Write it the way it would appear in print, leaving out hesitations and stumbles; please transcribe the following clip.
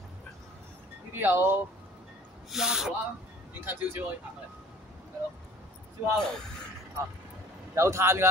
呢啲有燒烤爐啦，影近少少可以行過嚟，係咯，燒烤爐啊，有炭㗎。